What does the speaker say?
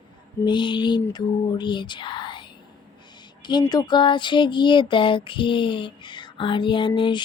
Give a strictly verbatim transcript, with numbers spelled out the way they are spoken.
মেহরিন দৌড়িয়ে যায়, কিন্তু কাছে গিয়ে দেখে আরিয়ানের।